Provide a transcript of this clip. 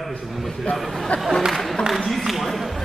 De segundo bachillerato. Me gusta muchísimo, ¿eh?